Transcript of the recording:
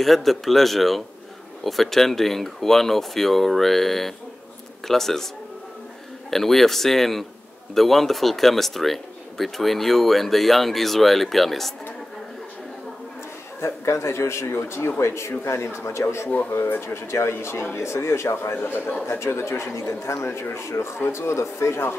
Had the pleasure of attending one of your classes, and we have seen the wonderful chemistry between you and the young Israeli pianist. 他刚才就是有机会去看你们怎么教书和就是教一些以色列小孩子，和他觉得就是你跟他们就是合作的非常。